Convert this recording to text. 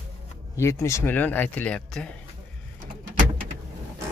70 million aytilyapti.